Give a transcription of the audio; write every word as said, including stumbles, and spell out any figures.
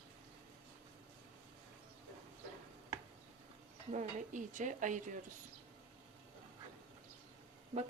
Böyle iyice ayırıyoruz. Bakın.